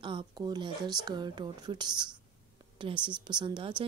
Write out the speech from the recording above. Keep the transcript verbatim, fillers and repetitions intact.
आपको leather skirt outfits dresses पसंद आ जाए।